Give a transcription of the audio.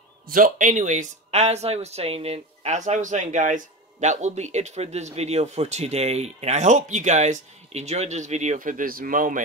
So anyways, as I was saying, guys, that will be it for this video for today. And I hope you guys enjoyed this video for this moment.